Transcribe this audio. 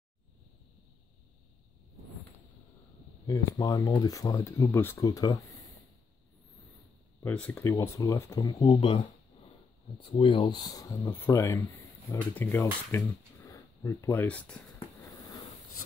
Here's my modified UberScooter. Basically what's left from Uber, its wheels and the frame, everything else been replaced.